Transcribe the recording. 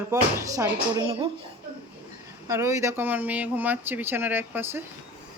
তারপর শাড়ি পরে নেবো। আর ওই দেখো আমার মেয়ে ঘুমাচ্ছে বিছানার এক পাশে।